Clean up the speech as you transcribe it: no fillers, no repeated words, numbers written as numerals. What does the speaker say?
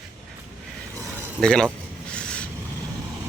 দেখে নাও।